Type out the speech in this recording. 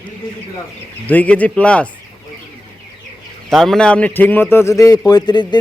2 KG plus. তার মানে আপনি ঠিকমতো যদি 35 দিন।